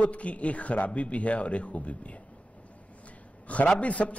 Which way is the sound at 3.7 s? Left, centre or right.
Left.